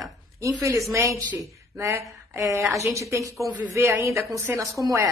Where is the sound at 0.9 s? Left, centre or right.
Right.